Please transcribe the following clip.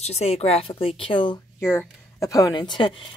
Just say graphically kill your opponent.